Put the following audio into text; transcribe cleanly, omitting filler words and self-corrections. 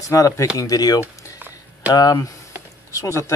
It's not a picking video. This one's a